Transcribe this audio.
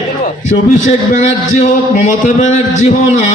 সে অভিষেক ব্যানার্জি হোক, মমতা ব্যানার্জি হোক,।